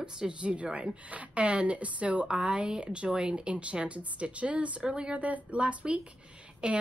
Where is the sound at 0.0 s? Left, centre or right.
Right.